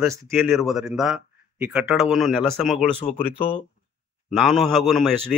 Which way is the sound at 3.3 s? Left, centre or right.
Centre.